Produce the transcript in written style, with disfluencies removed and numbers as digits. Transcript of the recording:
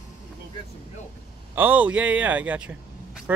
Go get some milk. Oh, yeah, I got you.